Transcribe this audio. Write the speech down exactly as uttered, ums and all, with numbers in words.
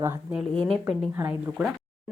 ಹದಿನೇಳು ಏನೇ ಪೆಂಡಿಂಗ್ ಹಣ ಇದ್ದರೂ ಕೂಡ.